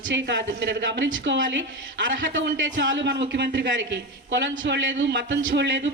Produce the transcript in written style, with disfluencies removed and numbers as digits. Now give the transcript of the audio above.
కాదు, మీరు అది గమనించుకోవాలి. అర్హత ఉంటే చాలు మన ముఖ్యమంత్రి గారికి. కులం చూడలేదు, మతం చూడలేదు.